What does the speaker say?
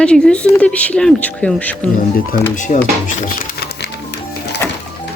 Sadece yüzünde bir şeyler mi çıkıyormuş bunun? Yani detaylı bir şey yazmamışlar.